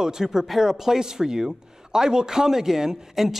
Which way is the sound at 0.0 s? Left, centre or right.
Centre.